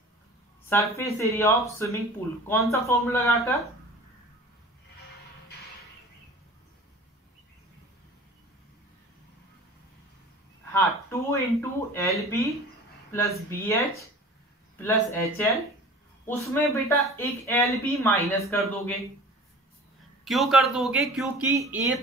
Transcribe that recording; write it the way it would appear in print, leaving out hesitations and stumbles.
Surface area of swimming pool कौन सा formula लगाकर? हाँ, 2 into LB plus BH plus HL, उसमें बेटा एक LB minus कर दोगे। क्यों कर दोगे? क्योंकि ए